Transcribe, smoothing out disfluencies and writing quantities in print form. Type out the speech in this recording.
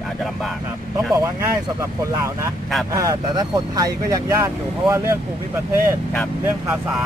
อาจจะลำบาก ครับต้องบอกว่าง่ายสำหรับคนลาวนะ ครับ แต่ถ้าคนไทยก็ยังยากอยู่เพราะว่าเรื่องภูมิประเทศ ครับ เรื่องภาษา